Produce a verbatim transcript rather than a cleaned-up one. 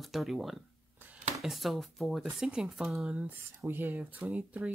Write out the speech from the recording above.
thirty-one. And so for the sinking funds, we have twenty-three.